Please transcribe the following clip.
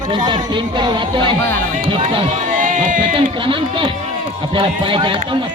कोणत्या टीमकडे वाहतोय? हा प्रथम क्रमांक आपल्याला पाहायचा आता.